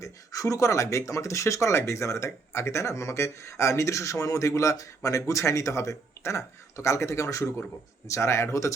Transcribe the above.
শুরু করা লাগবে, আমাকে তো শেষ করা লাগবে এক্সামের আগে, তাই না? আমাকে নির্দিষ্ট সময়ের মধ্যে এগুলা মানে গুছায় নিতে হবে, তাই না? তো কালকে থেকে আমরা শুরু করব। যারা অ্যাড হতে